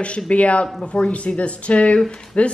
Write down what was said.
Should be out before you see this too. This